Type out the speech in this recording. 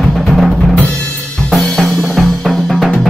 (no speech)